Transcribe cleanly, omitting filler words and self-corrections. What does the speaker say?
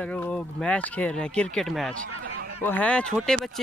वो मैच खेल रहे हैं, क्रिकेट मैच। वो हैं छोटे बच्चे।